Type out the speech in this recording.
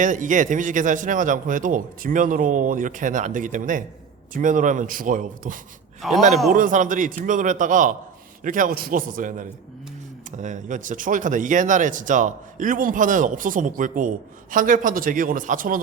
이게 데미지 계산을 실행하지 않고 해도 뒷면으로 이렇게는 안 되기 때문에 뒷면으로 하면 죽어요, 보통. 옛날에 모르는 사람들이 뒷면으로 했다가 이렇게 하고 죽었었어요, 옛날에. 네, 이건 진짜 추억의 카드. 이게 옛날에 진짜 일본판은 없어서 못 구했고 한글판도 제 기억으로는 4,000원.